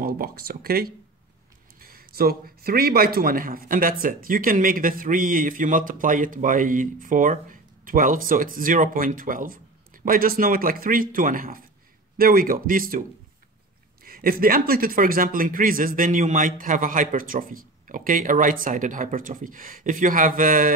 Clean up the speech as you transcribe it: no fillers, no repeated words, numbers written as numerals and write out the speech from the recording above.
Box, okay? So 3 by 2.5, and that's it. You can make the 3, if you multiply it by 4, 12, so it's 0.12. But I just know it like 3, 2.5. There we go, these two. If the amplitude, for example, increases, then you might have a hypertrophy, okay? A right-sided hypertrophy. If you have a